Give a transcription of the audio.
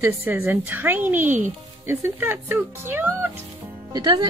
This is, and tiny. Isn't that so cute? It doesn't